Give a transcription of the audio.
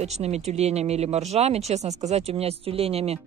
Тюленями или моржами. Честно сказать, у меня с тюленями.